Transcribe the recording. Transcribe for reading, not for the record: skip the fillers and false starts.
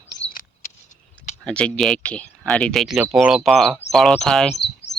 આ જગ્યા આખી આ રીતે એટલો પોળો પાળો થાય.